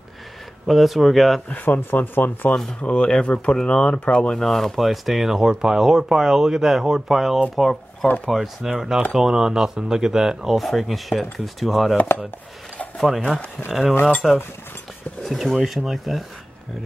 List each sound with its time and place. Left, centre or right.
0.7 s speech: centre
1.5 s speech: left
2.8 s speech: centre
4.4 s speech: centre
13.7 s speech: centre